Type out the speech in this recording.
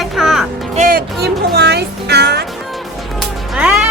ค่ะ เอก Improvise Art.